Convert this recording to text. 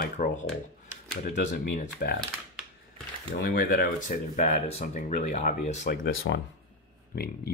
Microhole, but it doesn't mean it's bad. The only way that I would say they're bad is something really obvious like this one. I mean,